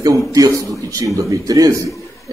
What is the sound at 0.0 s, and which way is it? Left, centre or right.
A man's voice, right.